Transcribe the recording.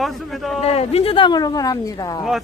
고맙습니다. 네, 민주당을 응원합니다.